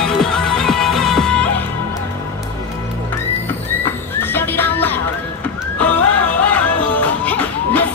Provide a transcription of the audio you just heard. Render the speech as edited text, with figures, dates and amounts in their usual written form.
Shout it out loud.